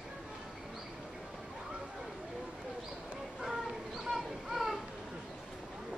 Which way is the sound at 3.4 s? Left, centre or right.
Centre.